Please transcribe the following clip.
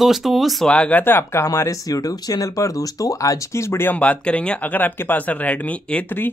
दोस्तों स्वागत है आपका हमारे इस YouTube channel पर। दोस्तों आज की इस वीडियो हम बात करेंगे, अगर आपके पास है Redmi A3।